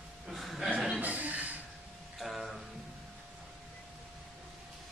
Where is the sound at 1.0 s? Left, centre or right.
Right.